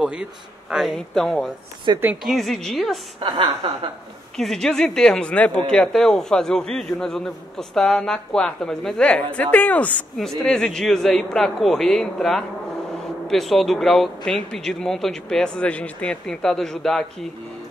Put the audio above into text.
Corridos. Aí. Então, ó, você tem 15 dias. 15 dias em termos, né? Porque até eu fazer o vídeo, nós vamos postar na quarta, mas você tem uns 13 dias aí pra correr, entrar. O pessoal do Grau tem pedido um montão de peças, a gente tem tentado ajudar aqui.